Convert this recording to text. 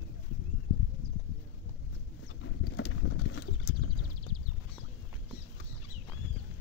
(no speech)